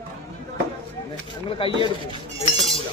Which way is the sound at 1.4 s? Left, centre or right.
Centre.